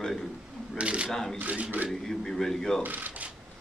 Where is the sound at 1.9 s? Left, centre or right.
Centre.